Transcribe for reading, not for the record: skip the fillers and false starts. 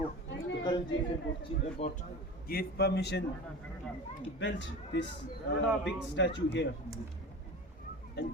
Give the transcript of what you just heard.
The current Khenpo Chin Abbot gave permission to build this big statue here. And